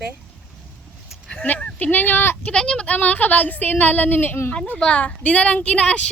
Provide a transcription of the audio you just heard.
Tignan nyo, kita nyo ang mga kabagis ti inala ni. Ano ba? Di na lang kinaas.